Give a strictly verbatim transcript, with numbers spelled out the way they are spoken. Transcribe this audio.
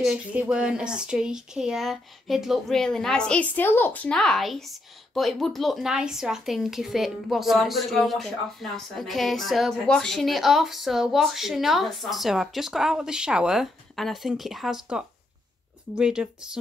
If they weren't as streaky, yeah, it'd look really nice. It still looks nice, but it would look nicer, I think, if it wasn't as Well, I'm going to go and wash it off now. So Okay, so we're washing it off, so washing off. So I've just got out of the shower and I think it has got rid of some.